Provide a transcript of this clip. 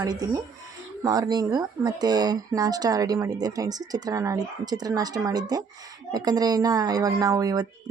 ಮಾಡಿದ್ದೀನಿ ಮಾರ್ನಿಂಗು. ಮತ್ತು ನಾಷ್ಟ ರೆಡಿ ಮಾಡಿದ್ದೆ ಫ್ರೆಂಡ್ಸ್. ಚಿತ್ರಾನ್ನ ಅಷ್ಟೇ ಮಾಡಿದ್ದೆ. ಯಾಕಂದರೆ ಇನ್ನು ಇವಾಗ ನಾವು ಇವತ್ತು.